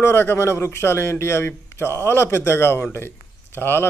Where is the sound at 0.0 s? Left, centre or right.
Left.